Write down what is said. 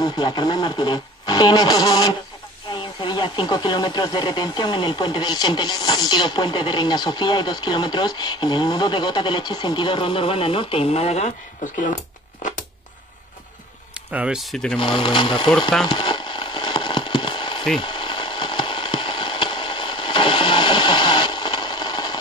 Lucía Carmen Martínez. En estos momentos hay en Sevilla 5 kilómetros de retención en el puente del Centenario sentido Puente de Reina Sofía y 2 kilómetros en el nudo de Gota de Leche sentido Ronda Urbana Norte. En Málaga, 2 kilómetros. A ver si tenemos algo en onda corta. Sí.